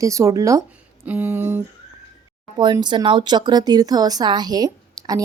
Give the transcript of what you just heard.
ते सोडलं. पॉईंटचं नाव चक्रतीर्थ असं आहे. आणि.